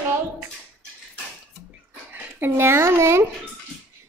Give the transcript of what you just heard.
And now and then.